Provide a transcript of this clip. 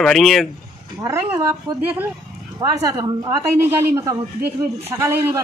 भरी हैं। भर रहे हैं, आप खुद देख लो। पार्षद हम आता ही नहीं गली में, कब देख भी सकल ही नहीं।